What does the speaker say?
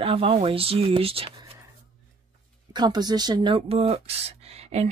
I've always used composition notebooks, and